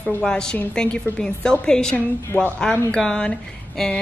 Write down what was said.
For watching. Thank you for being so patient while I'm gone. And